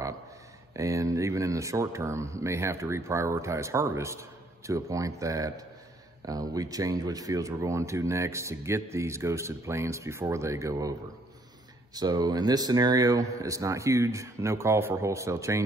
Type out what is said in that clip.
And even in the short term, may have to reprioritize harvest to a point that we change which fields we're going to next to get these ghosted plants before they go over. So in this scenario, it's not huge, no call for wholesale change.